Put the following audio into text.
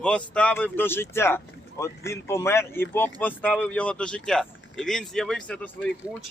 Воставив до життя. От він помер, і Бог воставив його до життя. І він з'явився до своїх учнів.